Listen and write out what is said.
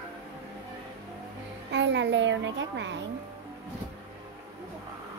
Đây là lều này các bạn.